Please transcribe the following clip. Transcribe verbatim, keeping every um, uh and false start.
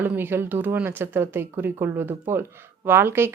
மாலுமிகள் துருவ நட்சத்திரத்தைக் குறி கொள்வது போல் வாழ்க்கை.